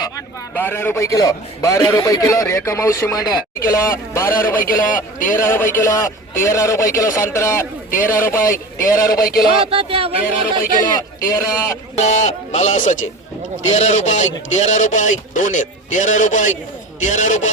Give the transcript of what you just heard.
12 रुपये किलो, 12 रुपये किलो. रेखा मावशी मांडा किलो, 12 रुपये किलो, 13 रुपये किलो, 13 रुपये किलो. संत्रा 13 रुपये, 13 रुपये किलो, 13 रुपये किलो, 13. मला असाचे 13 रुपये, 13 रुपये, दोन आहेत, 13 रुपये, 13 रुपये.